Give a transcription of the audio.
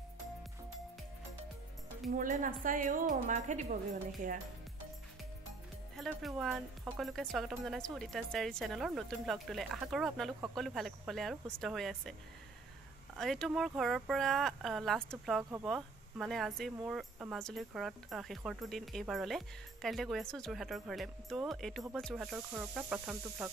মোৰলৈ নাচায় অ', মাকহে দিবগৈ মানে সেয়া। হেল্ল' এভৰিৱান, সকলোকে স্বাগতম জনাইছোঁ উদিতাছ ডায়েৰী চেনেলৰ নতুন ভ্লগটোলৈ। আশা কৰোঁ আপোনালোক সকলো ভালে কুশলে আৰু সুস্থ হৈ আছে। এইটো মোৰ ঘৰৰ পৰা লাষ্ট ভ্লগ হ'ব, মানে আজি মোৰ মাজুলীৰ ঘৰত শেষৰটো দিন এইবাৰলৈ। কাইলৈ গৈ আছোঁ যোৰহাটৰ ঘৰলৈ। তো এইটো হ'ব যোৰহাটৰ ঘৰৰ পৰা প্ৰথমটো ভ্লগ।